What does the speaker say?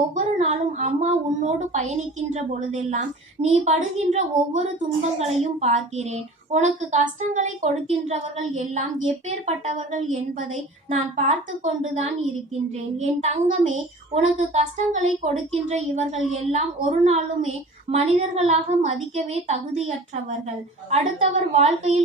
ஒவ்வொரு நாளும் அம்மா உன்னோடு பயணிக்கின்ற பொழுதெல்லாம் நீ படுகின்ற ஒவ்வொரு துன்பங்களையும் பார்க்கிறேன். உனக்கு கஷ்டங்களை கொடுக்கின்றவர்கள் எல்லாம் எப்பேற்பட்டவர்கள் என்பதை நான் பார்த்து கொண்டுதான் இருக்கின்றேன். என் தங்கமே, உனக்கு கஷ்டங்களை கொடுக்கின்ற இவர்கள் எல்லாம் ஒரு நாளுமே மனிதர்களாக மதிக்கவே தகுதியற்றவர்கள். அடுத்தவர் வாழ்க்கையில்.